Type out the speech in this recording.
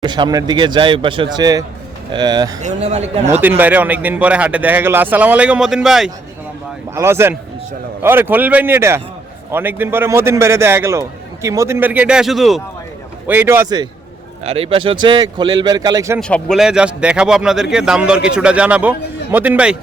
সামনের দিকে যাই, ওই পাশে হচ্ছে মতিন ভাইরে অনেকদিন পরে হাটে দেখা গেল। আসসালামু আলাইকুম মতিন ভাই, ভালো আছেন? আরে খলিল ভাই নিয়ে এটা অনেকদিন পরে মতিন ভাইরে দেখা গেল। কি মতিন ভাইয়ের কি এটা শুধু ওই এটাও আছে? আর এই পাশে হচ্ছে খলিল ভাইয়ের কালেকশন, সবগুলো জাস্ট দেখাবো আপনাদেরকে, দাম দর কিছুটা জানাবো। মতিন ভাই।